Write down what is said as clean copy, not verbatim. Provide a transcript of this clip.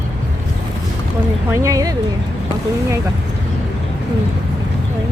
ตัวนี้หอยใหญ่เลยตัวนี้เอาตัวใหญ่ก่อน หอย